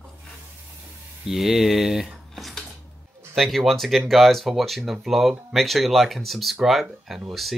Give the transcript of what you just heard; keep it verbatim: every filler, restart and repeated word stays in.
Yeah. Thank you once again, guys, for watching the vlog. Make sure you like and subscribe, and we'll see